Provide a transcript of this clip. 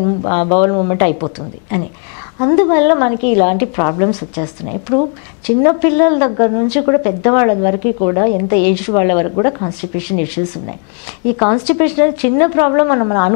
Bowl moment అయిపోతుంది అని. అందువల్ల మనకి ఇలాంటి ప్రాబ్లమ్స్ వచ్చేస్తున్నాయి. ఇప్పుడు చిన్నపిల్లల దగ్గర నుంచి కూడా పెద్దవాళ్ళ వరకు కూడా, ఎంత ఏజ్ వాళ్ళ వరకు కూడా కాన్స్టిపేషన్ ఇష్యూస్ ఉన్నాయి. ఈ కాన్స్టిపేషన్ అనేది చిన్న ప్రాబ్లం మనం.